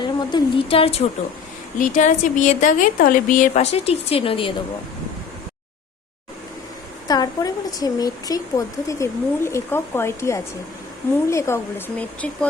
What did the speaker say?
মধ্যে লিটার ছোট, লিটার আছে বিয়ের দাগে, তাহলে বিয়ের পাশে টিক চিহ্ন দিয়ে দেবো। তারপরে বলেছে মেট্রিক পদ্ধতিতে মূল একক কয়টি আছে? মূল একক বলেছে মেট্রিক।